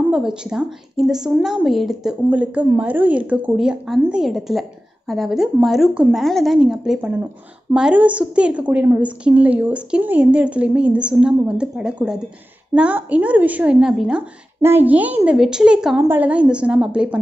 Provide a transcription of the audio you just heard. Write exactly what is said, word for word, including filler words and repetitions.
காம்பை வச்சு தான் இந்த சுண்ணாம்பை எடுத்து உங்களுக்கு மரு இருக்கக்கூடிய அந்த இடத்துல, அதாவது மருவுக்கு மேலே தான் நீங்கள் அப்ளை பண்ணணும். மருவை சுற்றி இருக்கக்கூடிய நம்மளோட ஸ்கின்லையோ ஸ்கின்ல எந்த இடத்துலையுமே இந்த சுண்ணாம்பு வந்து படக்கூடாது. நான் இன்னொரு விஷயம் என்ன அப்படின்னா, நான் ஏன் இந்த வெற்றிலை காம்பால் தான் இந்த சுண்ணாம்பு அப்ளை பண்ண